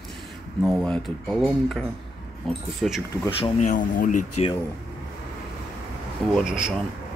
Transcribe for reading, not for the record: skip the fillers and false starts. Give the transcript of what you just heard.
Новая тут поломка. Вот кусочек только что у меня он улетел. Вот же он.